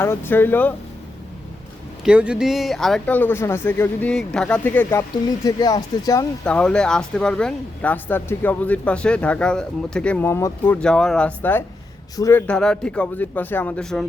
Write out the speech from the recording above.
আর হচ্ছে হইলো কেউ যদি আরেকটা লোকেশন আছে, কেউ যদি ঢাকা থেকে গাবতলী থেকে আসতে চান তাহলে আসতে পারবেন। রাস্তার ঠিক অপোজিট পাশে, ঢাকা থেকে মোহাম্মদপুর যাওয়ার রাস্তায় সুরের ধারার ঠিক অপোজিট পাশে আমাদের শোরুম।